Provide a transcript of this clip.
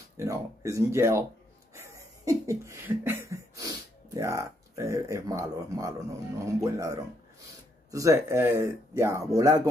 He's in jail. Ya, es malo, es malo, no, no es un buen ladrón. Entonces, ya, volar con